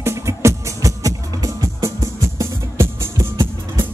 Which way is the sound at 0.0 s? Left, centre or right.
Right.